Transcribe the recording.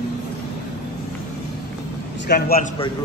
Scan once per group.